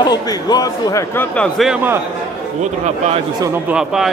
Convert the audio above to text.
O bigode do Recanto das Emas. O outro rapaz, o seu nome do rapaz.